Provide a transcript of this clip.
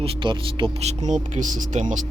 Старт-стоп з кнопки, система.